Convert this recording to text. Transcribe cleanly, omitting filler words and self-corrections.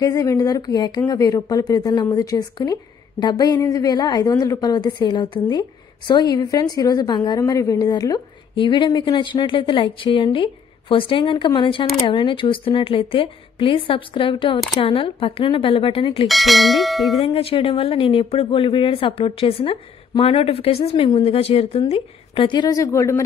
KG వెండి ధరకు ఏకంగా 1000 రూపాయల పెరుగుదల నమోదు చేసుకుని 78,500 రూపాయల వద్ద సేల్ అవుతుంది. సో ఇవి ఫ్రెండ్స్ ఈరోజు బంగారం మరియు వెండి ధరలు. ఈ వీడియో మీకు నచ్చినట్లయితే లైక్ చేయండి. ఫస్ట్ టైం కనుక మన ఛానల్ ఎవరైనా చూస్తున్నట్లయితే please subscribe to our channel. పక్కన బెల్ బటన్ని క్లిక్ చేయండి. ఈ విధంగా చేయడం వల్ల నేను ఎప్పుడు gold videos upload చేసినా మా నోటిఫికేషన్స్ మీకు ముందుగా చేరుతుంది. ప్రతిరోజు గోల్డ్.